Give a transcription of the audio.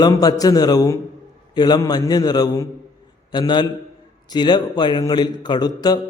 ഇളം പച്ച നിറവും ഇളം മഞ്ഞ നിറവും, എന്നാൽ ചില പഴങ്ങളിൽ കടുത്ത.